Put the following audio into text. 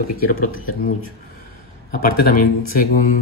Que quiero proteger mucho. Aparte también, según